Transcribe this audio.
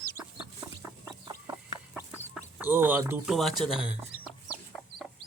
ও, আর দুটো বাচ্চা দেখা যাচ্ছে।